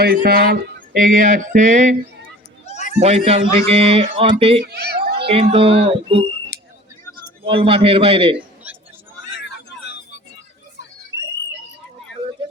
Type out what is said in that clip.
ফয়সাল এগিয়ে আসছে, ফয়সাল থেকে অন্তি, কিন্তু বল মাঠের বাইরে।